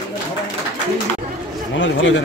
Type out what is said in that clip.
মনোজ ভালো।